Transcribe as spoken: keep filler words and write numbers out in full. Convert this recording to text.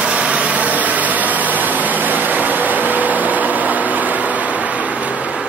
(no speech)